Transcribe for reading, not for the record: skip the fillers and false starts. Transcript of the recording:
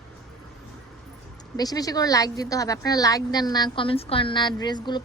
বেশি বেশি করে লাইক দিতে হবে। আপনারা লাইক দেন না, কমেন্টস করেন না, ড্রেসগুলো।